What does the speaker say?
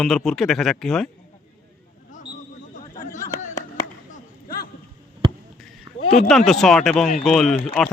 সুন্দরপুরকে, দেখা যাক কি হয়। দুর্দান্ত শট এবং গোল।